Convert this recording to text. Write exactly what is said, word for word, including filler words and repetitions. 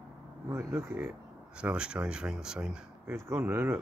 Mate, look at it. That's another strange thing I've seen. It's gone now, look.